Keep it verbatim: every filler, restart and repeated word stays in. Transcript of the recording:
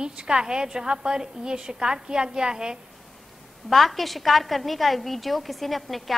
बीच का है जहां पर ये शिकार किया गया है। बाघ के शिकार करने का वीडियो किसी ने अपने।